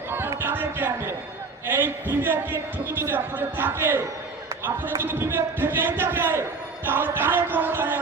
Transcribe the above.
আপনারা তাদেরকে আনবেন। এই বিবেকের টুকু যদি আপনাদের থাকে, আপনাদের যদি বিবেক থেকেই থাকে, তাহলে তারাই ক্ষমতায়।